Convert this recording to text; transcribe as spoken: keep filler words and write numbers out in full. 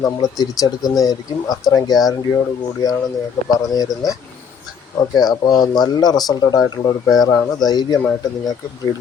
നമ്മൾ തിരിച്ചെടുക്കുന്നതായിരിക്കും. അത്രയും ഗ്യാരണ്ടിയോട് കൂടിയാണ് നിങ്ങൾക്ക് പറഞ്ഞു തരുന്നത്. ഓക്കെ, അപ്പോൾ നല്ല റിസൾട്ടഡ് ആയിട്ടുള്ളൊരു പെയറാണ്. ധൈര്യമായിട്ട് നിങ്ങൾക്ക് ബ്രീഡ്.